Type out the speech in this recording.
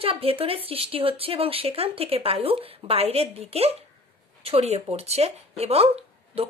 ভেতরে সৃষ্টি হচ্ছে এবং সেখান থেকে বায়ু বাইরের দিকে ছড়িয়ে পড়ছে এবং।